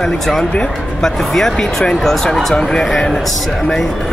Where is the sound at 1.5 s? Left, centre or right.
Centre.